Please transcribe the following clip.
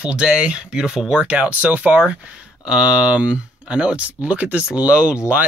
Beautiful day, beautiful workout so far. I know it's, look at this low light.